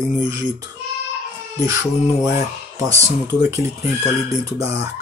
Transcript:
No Egito. Deixou Noé passando todo aquele tempo ali dentro da arca.